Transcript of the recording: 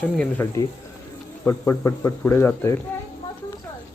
घेण्यासाठी पटपट पटपट पुढे जात आहेत.